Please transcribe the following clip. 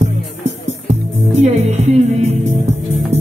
Yeah, you see me.